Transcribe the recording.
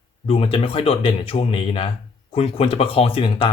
ดูมันจะไม่ค่อยโดดเด่นในช่วงนี้นะ คุณควรจะประคองสิ่งต่าง